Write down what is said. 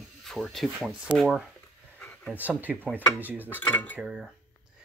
For 2.4, and some 2.3s use this cam carrier.